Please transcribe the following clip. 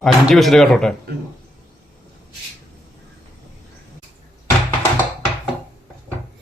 5 whistle കേട്ടോട്ടെ.